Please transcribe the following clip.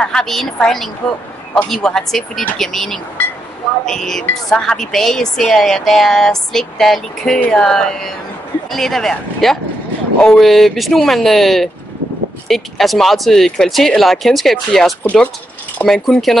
Har vi ene forhandling på og hiver hertil, fordi det giver mening. Så har vi bageserier, der er slik, der er likører, lidt af hvert. Ja, og hvis nu man ikke er så meget til kvalitet eller har kendskab til jeres produkt, og man kun kender